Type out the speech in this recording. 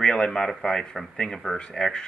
Rail I modified from Thingiverse.